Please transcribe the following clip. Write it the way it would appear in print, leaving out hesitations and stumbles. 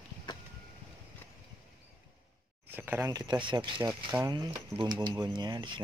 Sekarang kita siap-siapkan bumbu-bumbunya. Di sini.